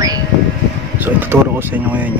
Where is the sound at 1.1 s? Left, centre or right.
Centre.